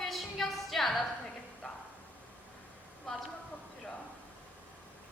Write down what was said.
신경 쓰지 않아도 되겠다. 마지막 커피라.